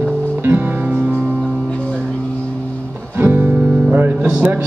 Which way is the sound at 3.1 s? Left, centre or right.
Right.